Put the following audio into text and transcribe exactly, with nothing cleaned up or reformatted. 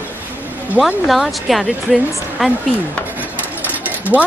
one large carrot rinsed and peeled. one.